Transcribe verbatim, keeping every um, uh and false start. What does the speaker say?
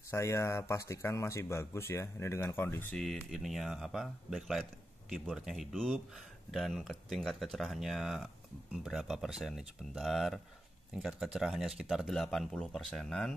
Saya pastikan masih bagus ya. Ini dengan kondisi ininya apa, backlight keyboardnya hidup dan tingkat kecerahannya berapa persen nih, sebentar. Tingkat kecerahannya sekitar delapan puluh persenan.